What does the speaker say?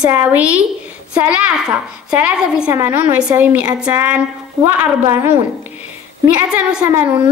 يساوي 3، 3 في 80 ويساوي 240. 280.